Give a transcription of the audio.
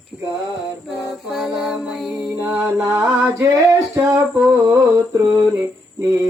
గర్భఫలమైన నా జ్యేష్ఠ పుత్రుని. నీ.